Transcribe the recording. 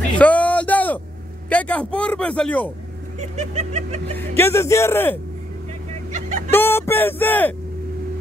¡Soldado! ¡Qué caspor me salió! ¡Que se cierre! ¡Tópese!